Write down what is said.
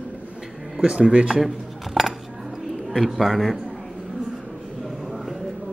Questo invece è il pane.